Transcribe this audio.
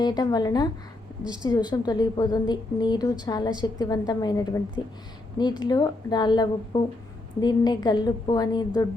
చేయటం వలన దిష్టి దోషం తొలగిపోతుంది. నీరు చాలా శక్తివంతమైనటువంటిది. నీటిలో రాళ్ళ ఉప్పు, దీన్నే గల్లుప్పు అని, దొడ్డు.